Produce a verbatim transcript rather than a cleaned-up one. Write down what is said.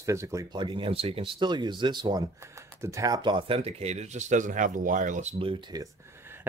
Physically plugging in, so you can still use this one to tap to authenticate. It just doesn't have the wireless Bluetooth.